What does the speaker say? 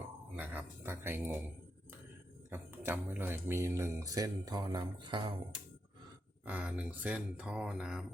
นะครับ ถ้าใครงง ครับจำไว้เลยมีหนึ่งเส้นท่อน้ำเข้า หนึ่งเส้นท่อน้ำ